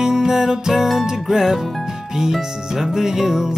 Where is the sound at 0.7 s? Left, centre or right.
Centre.